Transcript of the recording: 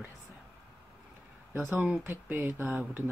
했어요. 여성 택배가 우리나라.